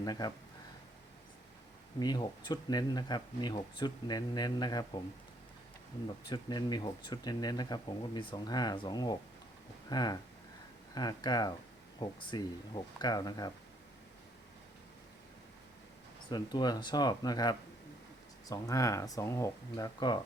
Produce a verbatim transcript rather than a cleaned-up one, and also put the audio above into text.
นะครับ มี หก ชุดเน้นนะครับ มี หก ชุดเน้นเน้นนะครับผม สำหรับชุดเน้นมี หก ชุดเน้นๆนะครับ ผมก็มี สองห้า สองหก หกห้า ห้าเก้า หกสี่ หกเก้า นะครับ ส่วนตัวชอบนะครับ สองห้า สองหก แล้วก็